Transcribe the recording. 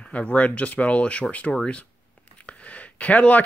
I've read just about all his short stories. Cadillac